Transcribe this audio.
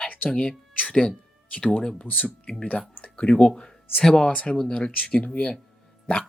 8장의 주된 기드온의 모습입니다. 그리고 세바와 살문나를 죽인 후에